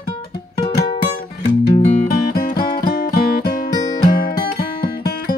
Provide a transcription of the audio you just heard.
(no speech)